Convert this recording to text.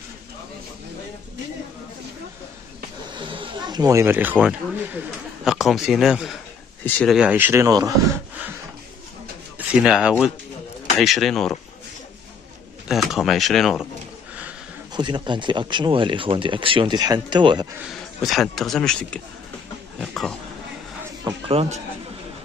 Lmuhim a lixwan, aqa-wem tina tisira-ya 20 euro. Tina ɛawed 20 euro. Aqa-wem 20 euro. Xu tina qqant di Action waha lixwan, di Action di tḥanut waha. U tḥanut xzar mamec tegga. Aqa-wem tameqqrant.